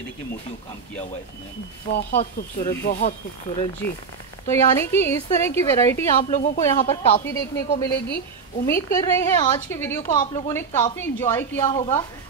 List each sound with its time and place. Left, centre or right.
2.0 s speech: left
4.5 s a woman's voice: centre
6.3 s a woman's voice: left; by 11.6 s centre
11.6 s speech: centre